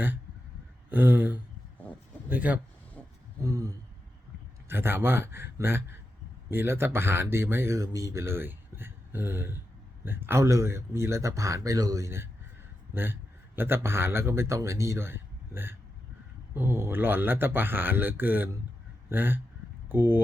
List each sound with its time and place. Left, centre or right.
0.9 s speech: right
3.4 s speech: right
4.7 s a man's voice: right